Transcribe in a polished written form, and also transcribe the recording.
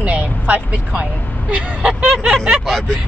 Name, 5 Bitcoin. 5 Bitcoin.